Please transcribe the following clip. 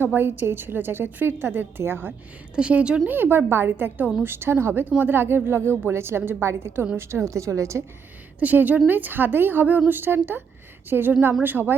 সবাই চেয়েছিল যে একটা ট্রিট তাদের দেওয়া হয়, তো সেই জন্যই এবার বাড়িতে একটা অনুষ্ঠান হবে। তোমাদের আগের ব্লগেও বলেছিলাম যে বাড়িতে একটা অনুষ্ঠান হতে চলেছে, তো সেই জন্যই ছাদেই হবে অনুষ্ঠানটা। সেই জন্য আমরা সবাই।